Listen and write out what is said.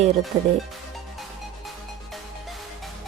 ಇರುತ್ತದೆ.